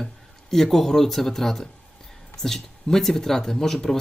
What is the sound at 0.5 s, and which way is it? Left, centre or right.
Speech, centre.